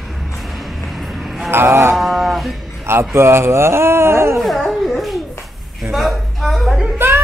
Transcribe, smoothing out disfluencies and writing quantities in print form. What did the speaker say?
A. Abah. Wah.